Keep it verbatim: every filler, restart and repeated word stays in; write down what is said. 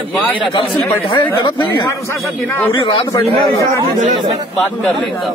कल से बैठाए गलत नहीं है, पूरी रात बैठाए। मैं बात कर लेता हूँ।